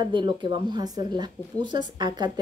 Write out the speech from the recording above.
De lo que vamos a hacer las pupusas, acá